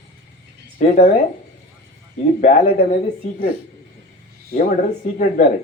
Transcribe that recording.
Straight away ఇది ballot అనేది secret, ఏమంటారు? Secret ballot.